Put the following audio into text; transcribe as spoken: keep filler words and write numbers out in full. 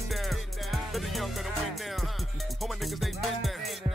Down. Better young gonna win now. All my niggas, they been down.